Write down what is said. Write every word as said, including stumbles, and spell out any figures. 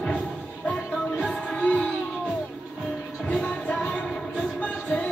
Back on the street. Did my time, took my chance.